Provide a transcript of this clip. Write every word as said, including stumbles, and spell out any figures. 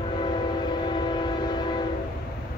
(no speech)